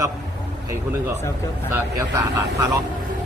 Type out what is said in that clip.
กับใผคนนึ่งก็ สาวแก้วตา สาวแก้วตา หลานพาเลาะ